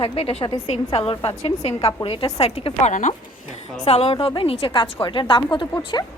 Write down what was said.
থাকবে। এটার সাথে সেম সালোয়ার পাচ্ছেন, সেম কাপড়ে। এটার সাইড থেকে ফাড়া না, সালোয়ারটা হবে নিচে কাজ করে। এটার দাম কত পড়ছে?